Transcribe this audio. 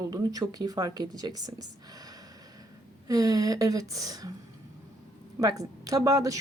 Olduğunu çok iyi fark edeceksiniz. Evet. Bak, tabağı da.